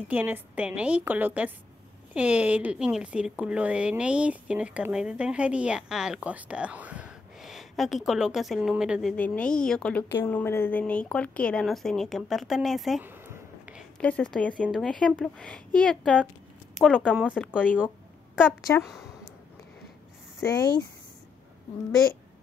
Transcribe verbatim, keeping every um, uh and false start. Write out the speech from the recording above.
Si tienes D N I, colocas el, en el círculo de D N I. Si tienes carnet de extranjería, al costado. Aquí colocas el número de D N I. Yo coloqué un número de D N I cualquiera, no sé ni a quién pertenece. Les estoy haciendo un ejemplo. Y acá colocamos el código CAPTCHA seis B.